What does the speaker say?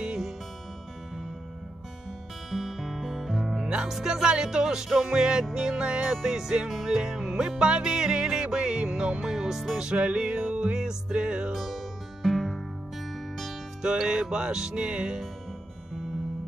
Нам сказали то, что мы одни на этой земле. Мы поверили бы им, но мы услышали выстрел в той башне.